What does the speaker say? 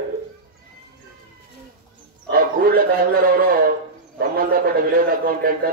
ಆ ಕೂಡಲೇ ತಹಸೀಲ್ದಾರ್ ಅವರು ಸಂಬಂಧಪಟ್ಟ ವಿಲೇಜ್ ಅಕೌಂಟೆಂಟ್.